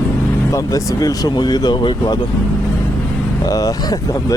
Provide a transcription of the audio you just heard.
Там десь в більшому відео викладу. Там, де